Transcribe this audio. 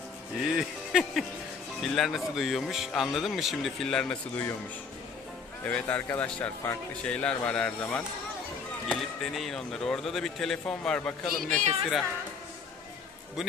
İyi. Filler nasıl duyuyormuş? Anladın mı şimdi filler nasıl duyuyormuş? Evet arkadaşlar, farklı şeyler var her zaman. Gelip deneyin onları. Orada da bir telefon var. Bakalım nefesira. Bu